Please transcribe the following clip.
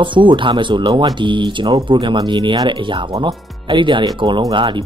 Full ကိုထားမယ်ဆိုလုံးဝဒီကျွန်တော်တို့ program မှာမြင်နေရတဲ့အရာပေါ့နော်။အဲ့ဒီတရားတွေအကုန်လုံးကဒီ